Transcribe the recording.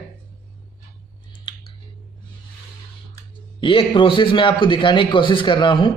ये एक प्रोसेस मैं आपको दिखाने की कोशिश कर रहा हूँ।